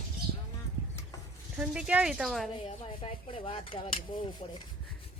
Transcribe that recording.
ઠંડી કેવી તમારે? અમારે ટાઈટ પડે, વાત જવા દે, બહુ પડે.